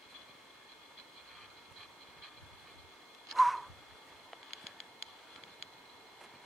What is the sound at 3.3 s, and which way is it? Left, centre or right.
Owl, centre.